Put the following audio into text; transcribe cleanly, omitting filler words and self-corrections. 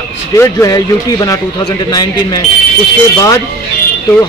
State जो है UT बना 2019 में, उसके बाद तो।